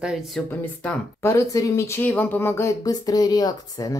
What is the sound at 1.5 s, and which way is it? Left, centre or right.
Speech, left.